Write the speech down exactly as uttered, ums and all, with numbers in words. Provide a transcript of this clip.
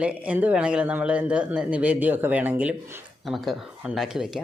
എന്ത് വേണമെങ്കിലും നമ്മൾ എന്ത് നിവേദ്യമൊക്കെ വേണമെങ്കിലും നമുക്ക് ഉണ്ടാക്കി വയ്ക്കാം.